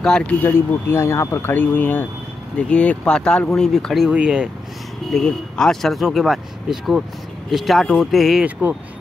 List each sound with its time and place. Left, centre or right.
0.0 s speech: centre
0.4 s speech: left; by 4.1 s centre
4.1 s speech: centre
5.1 s speech: centre
8.5 s speech: centre